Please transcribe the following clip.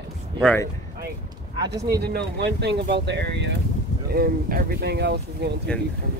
Right. Like, I just need to know one thing about the area, and everything else is getting too deep for me.